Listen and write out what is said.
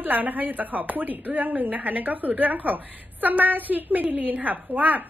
แล้วนะคะอยากจะขอพูดอีกเรื่องหนึ่งนะคะนั่นก็คือเรื่องของสมาชิกเมดิลีนค่ะเพราะว่า